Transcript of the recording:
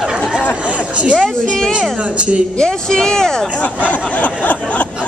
She's Jewish, Yes, she is. but she's not cheap. Yes, she is.